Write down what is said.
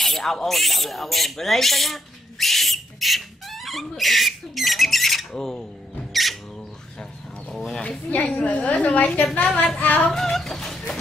វាអោបអូនដាក់វាអោបអូនបលែងទៅណាអូអោបអូនណា ញ៉ាំមើលសប្បាយចិត្តណាស់បានអោប។